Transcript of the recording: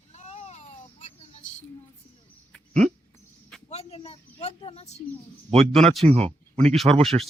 হুম? বৈদ্যনাথ সিংহ, উনি কি সর্বশেষ?